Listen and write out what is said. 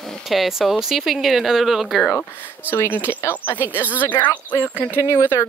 Okay, so we'll see if we can get another little girl. So we can, oh, I think this is a girl. We'll continue with our